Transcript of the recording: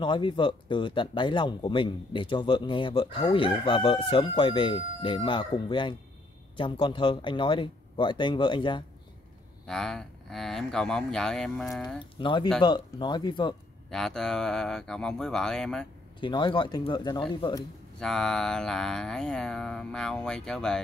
Nói với vợ từ tận đáy lòng của mình để cho vợ nghe, vợ thấu hiểu và vợ sớm quay về để mà cùng với anh chăm con thơ. Anh nói đi, gọi tên vợ anh ra. Dạ, em cầu mong vợ em. Nói với vợ, nói với vợ. Dạ, cầu mong với vợ em á. Thì nói gọi tên vợ ra nói với vợ đi. Dạ, là hãy mau quay trở về.